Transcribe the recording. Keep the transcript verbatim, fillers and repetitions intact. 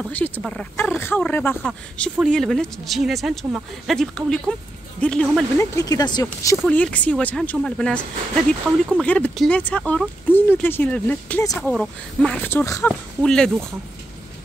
بغاش يتبرع، الرخا والرباخه. شوفوا لي البنات الجينات، ها نتوما غادي يبقاو لكم، دير لهم البنات liquidation. شوفوا لي الكسيوات، ها نتوما البنات غادي يبقاو لكم غير ب ثلاثة اورو اثنين وثلاثين البنات، ثلاثة اورو. ما عرفتوا رخا ولا دوخه.